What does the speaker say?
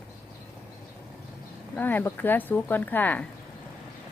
รอให้บักเขือสุกก่อนค่ะ